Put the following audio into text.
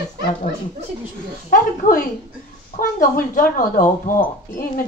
Stato lì. Per cui quando fu il giorno dopo, io mi